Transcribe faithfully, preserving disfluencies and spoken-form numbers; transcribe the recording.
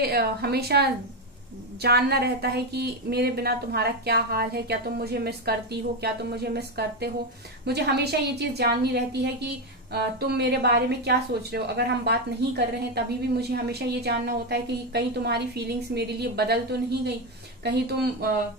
हमेशा जानना रहता है कि मेरे बिना तुम्हारा क्या हाल है, क्या तुम मुझे मिस करती हो, क्या तुम मुझे मिस करते हो। मुझे हमेशा ये चीज़ जाननी रहती है कि तुम मेरे बारे में क्या सोच रहे हो। अगर हम बात नहीं कर रहे हैं तभी भी मुझे हमेशा ये जानना होता है कि कहीं तुम्हारी फीलिंग्स मेरे लिए बदल तो नहीं गई, कहीं तुम।